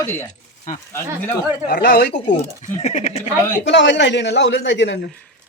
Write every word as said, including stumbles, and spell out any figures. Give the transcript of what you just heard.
अरे लावाय कुकू कुकू लावायचं राहिले ना, लावलंच नाही ते.